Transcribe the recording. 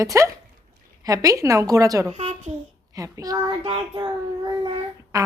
আচ্ছা, হ্যাপি? নাও ঘোড়া চড়ো। Happy. Happy.